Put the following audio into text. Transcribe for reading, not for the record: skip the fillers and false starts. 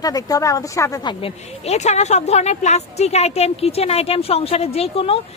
দেখতে হবে, আমাদের সাথে থাকবেন। এছাড়া সব ধরনের plastic item, kitchen item, সংসারে যে কোনো